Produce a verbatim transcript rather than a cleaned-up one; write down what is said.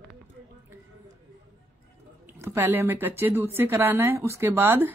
तो पहले हमें कच्चे दूध से कराना है, उसके बाद।